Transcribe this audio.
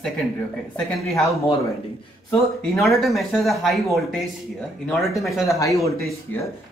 Secondary, okay. Secondary have more winding. So in order to measure the high voltage here,